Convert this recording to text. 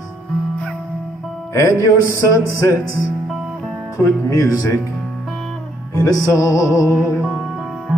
And your sunsets put music in a song.